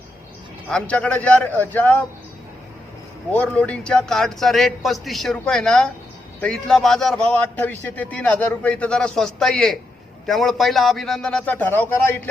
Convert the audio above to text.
आमच्याकडे ज्या ज्या ओव्हरलोडिंगच्या कार्डचा रेट 3500 रुपये ना, तर इथला बाजार भाव 2800 ते 3000 रुपये. इथं जरा स्वस्ताही आहे. त्यामुळे पहिला अभिनंदनाचा ठराव करा इथल्या.